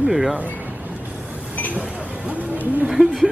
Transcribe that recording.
Rồi đó.